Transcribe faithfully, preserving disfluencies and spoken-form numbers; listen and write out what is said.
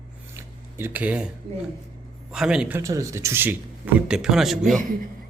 이렇게 네. 화면이 펼쳐졌을 때 주식 볼 때 편하시고요.